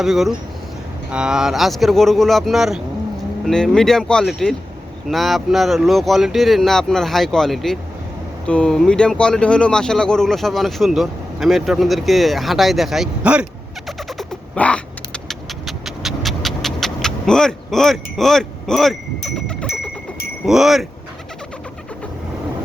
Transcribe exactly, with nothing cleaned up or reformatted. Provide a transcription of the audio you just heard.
গরু। আর আজকের গরুগুলো আপনার মানে মিডিয়াম কোয়ালিটির, না আপনার লো কোয়ালিটির, না আপনার হাই কোয়ালিটির। তো মিডিয়াম কোয়ালিটি হলেও মাশাআল্লাহ গরুগুলো সব অনেক সুন্দর। আমি একটু আপনাদেরকে হাঁটাই দেখাই। হর বাহ হর হর হর হর হর।